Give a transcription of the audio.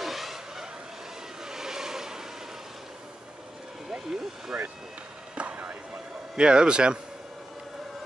Is that you? Graceful. No, he's much lower. Yeah, that was him.